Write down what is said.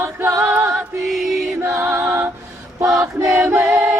Хатина, пахне.